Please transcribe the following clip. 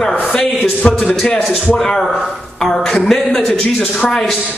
Our faith is put to the test. It's when our commitment to Jesus Christ